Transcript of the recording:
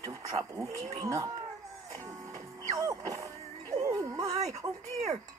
Of trouble keeping up. Oh my! Oh dear!